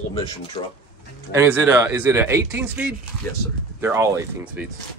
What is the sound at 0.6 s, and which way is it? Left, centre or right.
Speech, centre.